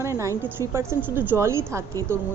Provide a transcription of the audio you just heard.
মানে 93% শুধু জলই থাকে তোর।